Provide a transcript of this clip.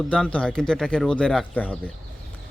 দুর্দান্ত হয়, কিন্তু এটাকে রোদে রাখতে হবে।